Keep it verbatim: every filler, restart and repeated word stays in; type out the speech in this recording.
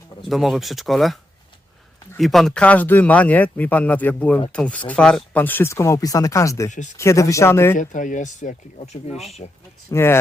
Domowe przedszkole. I pan każdy ma, nie? Mi pan, jak byłem Tak, tą w skwar, pan wszystko ma opisane, każdy. Kiedy Wszystko, każda wysiany? Etykieta jest, jak, oczywiście. Nie.